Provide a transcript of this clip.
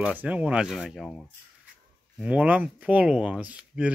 Bolasi ham g'o'najin ekan. Mol ham polvon, sut.